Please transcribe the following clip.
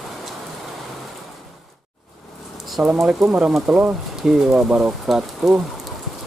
Assalamualaikum warahmatullahi wabarakatuh.